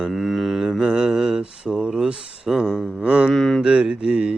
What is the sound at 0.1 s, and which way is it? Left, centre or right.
Mantra, centre.